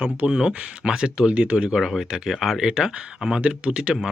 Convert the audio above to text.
সম্পূর্ণ মাছের তৈল দিয়ে তৈরি করা হয়ে থাকে। আর এটা আমাদের প্রতিটা।